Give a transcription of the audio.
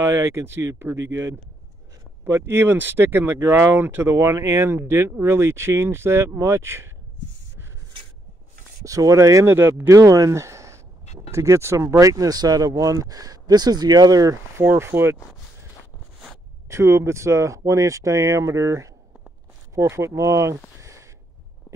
I can see it pretty good. But even sticking the ground to the one end didn't really change that much. So what I ended up doing to get some brightness out of one, this is the other 4-foot tube. It's a 1-inch diameter, 4 foot long.